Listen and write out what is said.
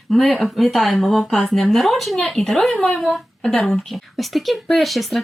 Ми вітаємо вовка з днем народження і даруємо йому подарунки. Ось такі перші.